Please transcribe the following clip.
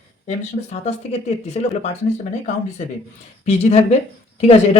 MS 27 থেকে 33, এগুলো percent হিসেবে নেই, কাউন্ট হিসেবে। পিজি থাকবে, ঠিক আছে। এটা।